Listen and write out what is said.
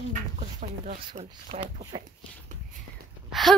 Got to find the last one, square puppet.